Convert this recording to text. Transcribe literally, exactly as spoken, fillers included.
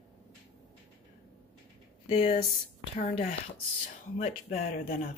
This turned out so much better than I